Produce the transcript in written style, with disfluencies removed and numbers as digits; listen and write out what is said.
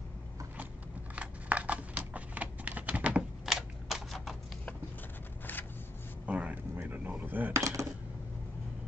All right, made a note of that.